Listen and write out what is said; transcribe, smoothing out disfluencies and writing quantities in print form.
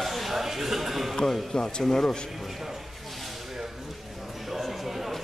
Той, так, це нарощення.